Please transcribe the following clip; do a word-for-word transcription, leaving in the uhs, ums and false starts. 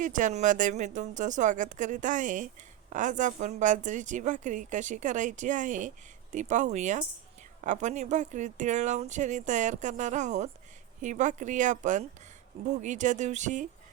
किचनमध्ये मी तुमचं स्वागत करीत आहे. आज आपण बाजरीची भाकरी कशी करायची आहे ती पाहूया. आपण ही भाकरी तीळ लावून शनी तयार करणार आहोत. ही भाकरी आपण भोगीच्या दिवशी.